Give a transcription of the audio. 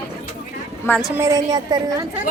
మంచం మీద ఏం చేస్తారు?